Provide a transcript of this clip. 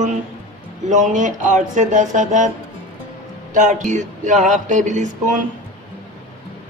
लौंगें 8 से 10 अदद, टाटी half table spoon.